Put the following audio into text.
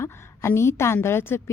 आणि तांदळाचं पीठ.